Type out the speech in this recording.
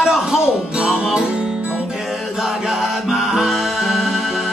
A home, mama, long as I got mine.